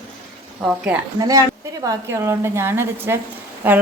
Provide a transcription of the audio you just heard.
Okay. ഇന്നലെ ഒത്തിരി ബാക്കിയുള്ളതുകൊണ്ട് ഞാനത് ഇച്ചിരി വെള്ളം.